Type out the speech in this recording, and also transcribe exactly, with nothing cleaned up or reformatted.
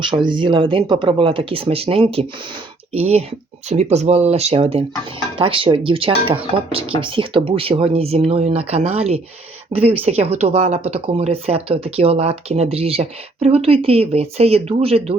Що, з'їла один, попробувала такі смачненькі і собі дозволила ще один. Так що, дівчатка, хлопчики, всі, хто був сьогодні зі мною на каналі, дивився, як я готувала по такому рецепту такі оладки на дріжджах, приготуйте і ви. Це є дуже-дуже.